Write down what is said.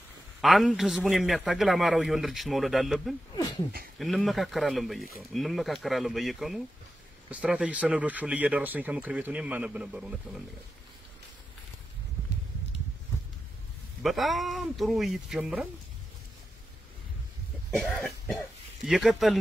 አንድ ህዝቡን የሚያታግል አማራዊ የሆነ ድርጅት መውለድ አለብን። እንመካከራለን በየቀኑ፣ እንመካከራለን በየቀኑ። ስትራቴጂ ሰነዶች ሁሉ እየደረሱኝ ከምክር ቤቱ እኔም ማነብ ነበር። እውነት ለመናገር በጣም ጥሩ ውይይት ጀምረን እየቀጠልን።